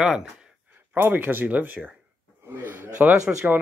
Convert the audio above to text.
Done. Probably because he lives here. So that's what's going